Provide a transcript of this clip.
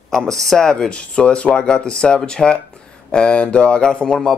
I'm a savage, so that's why I got the Savage hat. And I got it from one of my